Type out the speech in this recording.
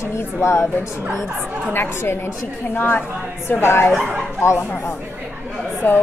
She needs love and she needs connection, and she cannot survive all on her own. So.